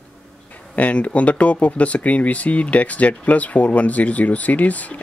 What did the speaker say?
And on the top of the screen we see DexJet Plus 4100 series.